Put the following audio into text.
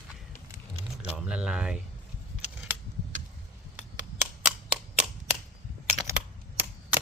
หลอมละลาย